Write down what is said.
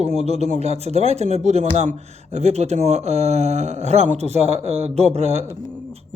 Домовлятися. Давайте ми будемо нам виплатимо грамоту за добре.